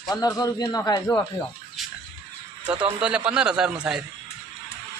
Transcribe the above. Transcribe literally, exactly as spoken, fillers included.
પંદરસો રૂપિયા નો ખાય જો આખરી. તો તો આમ તો એટલે પંદર હજારનું થાય છે.